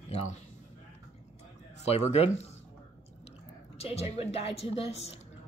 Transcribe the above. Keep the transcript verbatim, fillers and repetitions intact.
Yeah. Flavor good? J J would die to this.